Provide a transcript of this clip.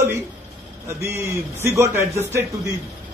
She got adjusted to the